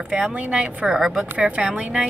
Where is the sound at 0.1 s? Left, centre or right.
Right.